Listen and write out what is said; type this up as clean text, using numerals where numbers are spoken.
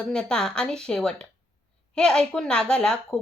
कृतज्ञता आणि शेवट. हे ऐकून नागाला खूप.